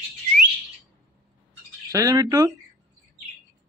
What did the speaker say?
सही है मिट्टू।